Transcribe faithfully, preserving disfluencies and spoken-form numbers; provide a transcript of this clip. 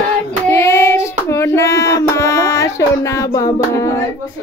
এ সোনা মা, সোনা বাবা।